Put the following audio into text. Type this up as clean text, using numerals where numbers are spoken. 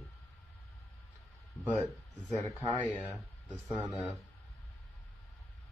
But Zedekiah, the son of